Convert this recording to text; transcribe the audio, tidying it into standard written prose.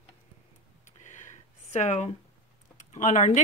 So on our